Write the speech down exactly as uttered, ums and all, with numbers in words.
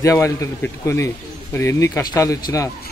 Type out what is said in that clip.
విద్యా వాలంటీర్లు పెట్టుకొని మరి ఎన్ని కష్టాలు వచ్చినా.